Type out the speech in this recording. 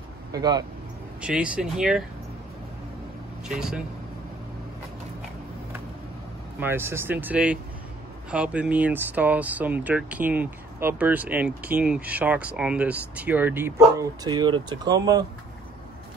I got Jason here. Jason, my assistant today, helping me install some Dirt King uppers and King shocks on this TRD Pro Toyota Tacoma.